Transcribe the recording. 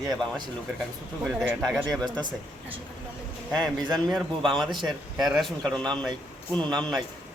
দিয়ে বাংলাদেশের লোকের কাগজপত্র করে দেয়, টাকা দিয়ে ব্যস্ত আছে। হ্যাঁ, মিজান মিয়ার বউ বাংলাদেশের, হ্যাঁ, রেশন কার্ডের নাম নাই, কোনো নাম নাই।